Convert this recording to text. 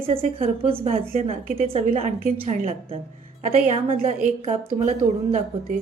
असे खरपूस भाजले ना की ते चवीला आणखीन छान लागतात. आता यामधला एक काप तुम्हाला तोडून दाखवते.